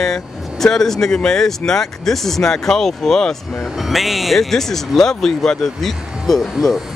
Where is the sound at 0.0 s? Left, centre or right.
Centre.